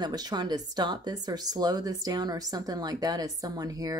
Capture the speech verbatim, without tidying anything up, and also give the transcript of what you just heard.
That was trying to stop this or slow this down or something like that is someone here.